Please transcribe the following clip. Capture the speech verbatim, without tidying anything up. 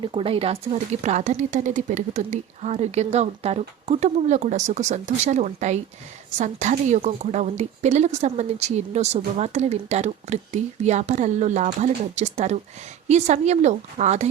కూడా ఈ రాశి వారికి ప్రాధాన్యత అనేది పెరుగుతుంది. ఆరోగ్యంగా ఉంటారు. కుటుంబంలో కూడా సుఖ సంతోషాలు ఉంటాయి. సంతాన యోగం కూడా ఉంది. పిల్లలకు సంబంధించి ఎన్నో శుభవార్తలు వింటారు. వృత్తి వ్యాపారాల్లో లాభాలను ఆర్జిస్తారు. ఈ సమయంలో ఆదాయం.